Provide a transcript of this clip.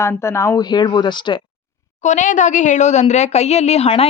ಅಂತ ನಾವು ಹೇಳ್ಬೋದಷ್ಟೇ. ಕೊನೆಯದಾಗಿ ಹೇಳೋದಂದ್ರೆ, ಕೈಯಲ್ಲಿ ಹಣ.